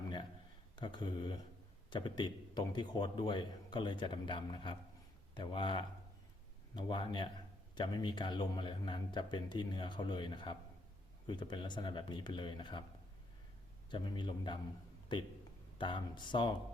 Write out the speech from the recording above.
เนี่ยก็คือจะไปติดตรงที่โค้ดด้วยก็เลยจะดำๆนะครับ แต่ว่า นวะเนี่ยจะไม่มีการลมอะไรทั้งนั้นจะเป็นที่เนื้อเขาเลยนะครับ คือจะเป็นลักษณะแบบนี้ไปเลยนะครับ จะไม่มีลมดำติดตามซอก